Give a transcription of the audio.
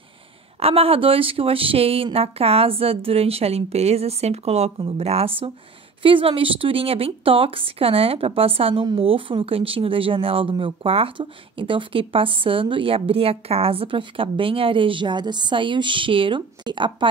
Amarradores que eu achei na casa durante a limpeza, sempre coloco no braço. Fiz uma misturinha bem tóxica, né, pra passar no mofo, no cantinho da janela do meu quarto. Então, eu fiquei passando e abri a casa pra ficar bem arejada, saiu o cheiro. A